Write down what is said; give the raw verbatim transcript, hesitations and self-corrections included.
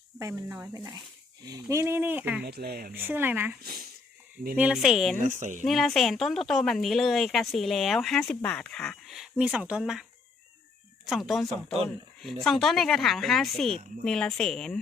ใบมันน้อยไปหน่อย นี่นี่นี่อ่ะ ขึ้นเม็ดแล้วเนี่ย ชื่ออะไรนะ นิลเสน นิลเสน นิลเสนต้นโตๆแบบนี้เลยกัดสีแล้วห้าสิบบาทค่ะ มีสองต้นปะสองต้นสองต้นสองต้นในกระถางห้าสิบนิลเสน